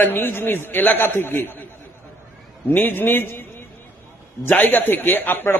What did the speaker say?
নিজ নিজ এলাকা থেকে, নিজ নিজ জায়গা থেকে আপনারা।